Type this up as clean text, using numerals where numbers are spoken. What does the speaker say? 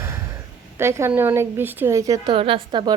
তো এখানে অনেক বৃষ্টি হয়েছে, তো রাস্তা।